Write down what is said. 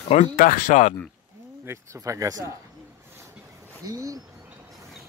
Und Dachschaden, nicht zu vergessen.